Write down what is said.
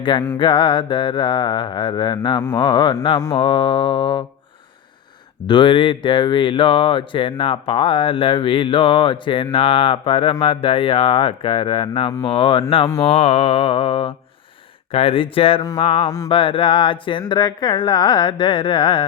గంగాధర హర నమో నమో. దురిత విలోచన పాల విలోచన పరమదయాకర నమో నమో. కరిచర్మాంబర చంద్రకళాధర.